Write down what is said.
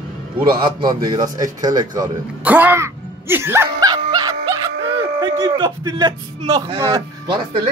Bruder Adnan, Digga, das ist echt Kelle gerade. Komm! Ja! Er gibt auf den letzten nochmal. War das der letzte?